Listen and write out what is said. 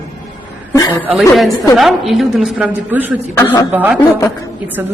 От, але є Інстаграм, і люди насправді пишуть, і пишуть багато, Ну так. і це дуже.